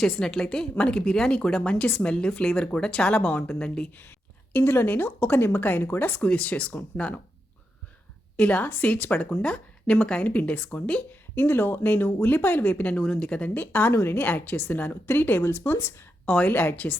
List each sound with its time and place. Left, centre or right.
0.0 s speech: centre
4.5 s a woman's voice: left
6.2 s a woman's voice: left
8.4 s a woman's voice: left
11.1 s a woman's voice: left
16.2 s a woman's voice: left